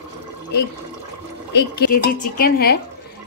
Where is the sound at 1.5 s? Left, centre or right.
Left.